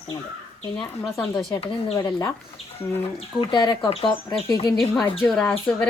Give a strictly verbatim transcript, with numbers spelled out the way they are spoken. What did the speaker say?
പിന്നെ നമ്മളെ സന്തോഷേട്ടൻ ഇന്ന് ഇവിടെ ഇല്ല. കൂട്ടുകാരൊക്കെ ഒപ്പം റഫീഖിന്റെയും മജു റാസു.